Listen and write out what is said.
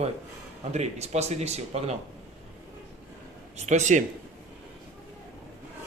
Андрей, из последних сил, погнал. 107.